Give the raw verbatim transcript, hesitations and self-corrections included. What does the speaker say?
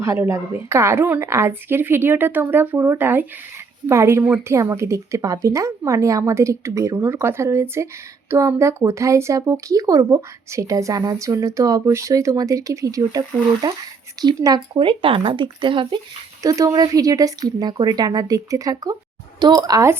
ভালো লাগবে, কারণ আজকের ভিডিওটা তোমরা পুরোটাই বাড়ির মধ্যে আমাকে দেখতে পাবে না, মানে আমাদের একটু বেরোনোর কথা রয়েছে। তো আমরা কোথায় যাব, কি করব সেটা জানার জন্য তো অবশ্যই তোমাদেরকে ভিডিওটা পুরোটা স্কিপ না করে টানা দেখতে হবে। তো তোমরা ভিডিওটা স্কিপ না করে টানা দেখতে থাকো। তো আজ।